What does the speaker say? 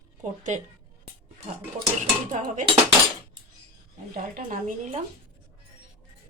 করতে করতে সুবিধা হবে। ডালটা নামিয়ে নিলাম।